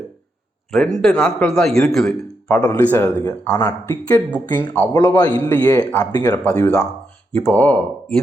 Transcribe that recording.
2 நாட்கள் தான் இருக்குது படம் ரிலீஸ் ஆகிறதுக்கு. ஆனால் டிக்கெட் புக்கிங் அவ்வளோவா இல்லையே அப்படிங்கிற பதிவு தான். இப்போது.